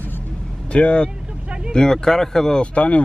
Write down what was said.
Те ни накараха да останем.